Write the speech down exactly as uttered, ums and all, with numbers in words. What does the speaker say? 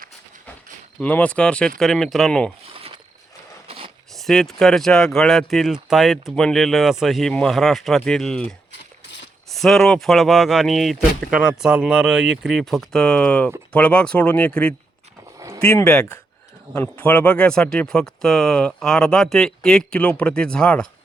नमस्कार शेतकरी मित्रांनो, शेतकऱ्याच्या गळ्यातील ताईत बनलेलं असं ही महाराष्ट्रातील सर्व फळबाग आणि इतर पिकांना चालणारं एकरी फक्त फळबाग सोडून एकरी तीन बॅग आणि फळबागासाठी फक्त अर्धा ते एक किलो प्रति झाड.